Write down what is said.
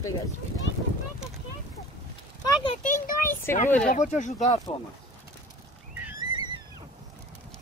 Pegar. Pega, tem dois. Segura. Eu já vou te ajudar, Thomas.